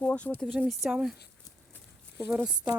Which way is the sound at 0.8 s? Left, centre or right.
Centre.